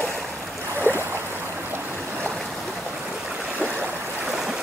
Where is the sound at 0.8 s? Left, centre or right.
Left.